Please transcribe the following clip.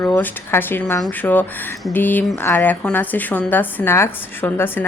Roast, খাসির মাংস, ডিম, আর এখন আছে সন্ধ্যা স্ন্যাক্স। সন্ধ্যা।